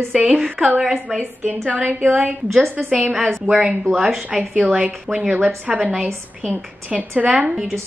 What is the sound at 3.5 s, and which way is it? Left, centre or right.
Speech, left.